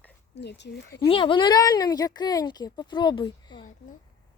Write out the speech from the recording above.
Нет, я не хочу. Ні, воно реально м'якеньке. Попробуй. Ладно.